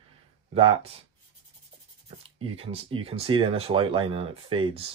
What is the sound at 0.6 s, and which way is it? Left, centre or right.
Speech, centre.